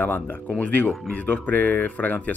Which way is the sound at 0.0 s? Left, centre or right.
Left.